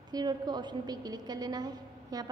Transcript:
Three dot के option पे click कर लेना है। यहाँ पर।